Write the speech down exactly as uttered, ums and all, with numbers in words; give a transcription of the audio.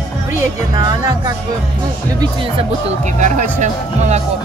Вредина, она как бы, ну, любительница бутылки, короче, молоко.